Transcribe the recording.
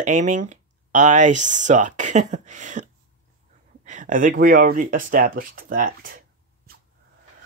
Aiming, I suck. I think we already established that.